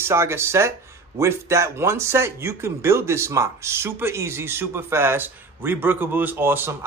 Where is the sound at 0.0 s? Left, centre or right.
Centre.